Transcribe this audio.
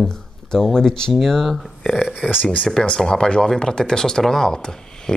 Então ele tinha... Assim, você pensa, um rapaz jovem para ter testosterona alta.